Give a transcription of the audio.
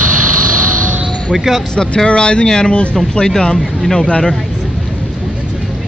Wake up, stop terrorizing animals, don't play dumb, you know better.